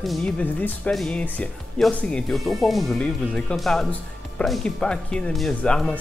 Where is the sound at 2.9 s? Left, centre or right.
Left.